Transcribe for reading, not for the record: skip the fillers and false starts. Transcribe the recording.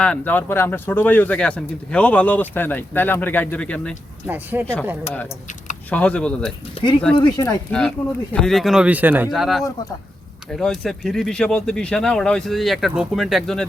যাওয়ার পরে আপনার ছোট ভাই ওই জায়গায় আছেন, কিন্তু হেও ভালো অবস্থায় নাই, তাহলে আপনার গাইড দেবে কেমনে? না, সেটা তো হ্যাঁ, সহজে বোঝা যায়। ফ্রি কোনো বিষয় নাই, ফ্রি কোনো বিষয়। ফ্রি কোনো বিষয় নাই। যারা কথা এটা হচ্ছে ফ্রি বিষয় বলতে বিষয় না, ওটা হচ্ছে যে একটা ডকুমেন্ট একজনের।